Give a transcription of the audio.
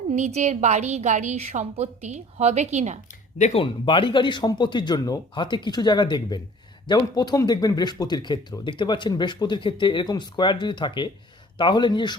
নিজের বাড়ি, গাড়ি, সম্পত্তি হবে কি না? দেখুন, বাড়ি গাড়ি সম্পত্তির জন্য হাতে কিছু জায়গা দেখবেন। যেমন প্রথম দেখবেন বৃহস্পতির ক্ষেত্র। দেখতে পাচ্ছেন বৃহস্পতির ক্ষেত্রে এরকম স্কোয়ার যদি থাকে তাহলে নিজের।